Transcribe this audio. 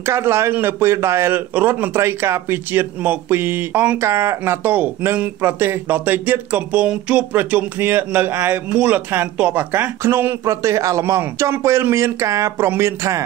កើតឡើងនៅពេលដែលរដ្ឋមន្ត្រីការពារជាតិមកពីអង្គការ NATO និងប្រទេសដទៃទៀតកំពុងជួបប្រជុំគ្នានៅឯមូលដ្ឋានទ័ពអាកាសក្នុងប្រទេសអាល្លឺម៉ង់ ចំពេលមានការព្រមានថា